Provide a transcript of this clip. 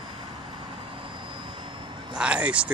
Nice.